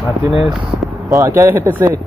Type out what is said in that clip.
Martinez. Bom, aqui é RTC.